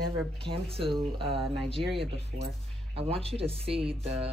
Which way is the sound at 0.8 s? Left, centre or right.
Centre.